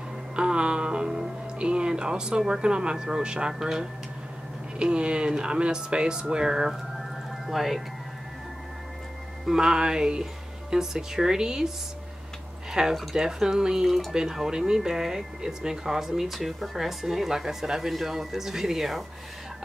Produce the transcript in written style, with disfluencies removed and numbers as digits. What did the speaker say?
And also working on my throat chakra. And I'm in a space where like my insecurities have definitely been holding me back. It's been causing me to procrastinate, like I said, I've been doing with this video.